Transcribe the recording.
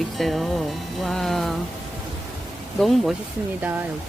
있어요. 와, 너무 멋있습니다. 여기.